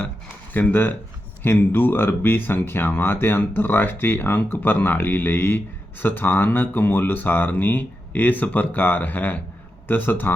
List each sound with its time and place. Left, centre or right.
0.5 s speech: left